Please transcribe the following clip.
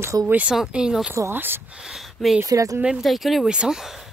Entre Ouessant et une autre race. Mais il fait la même taille que les Ouessant.